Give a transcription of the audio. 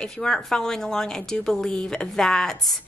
If you aren't following along, I do believe that